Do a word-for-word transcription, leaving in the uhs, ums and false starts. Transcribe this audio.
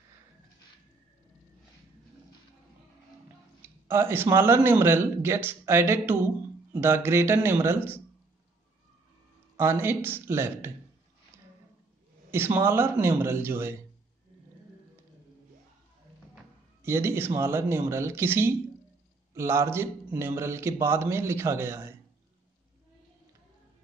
A smaller numeral gets added to the greater numerals on its left. Smaller numeral जो है, यदि smaller numeral किसी large numeral के बाद में लिखा गया है।